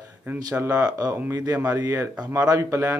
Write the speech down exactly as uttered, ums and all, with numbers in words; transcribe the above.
इंशाअल्लाह उम्मीद है हमारी है, हमारा भी प्लान।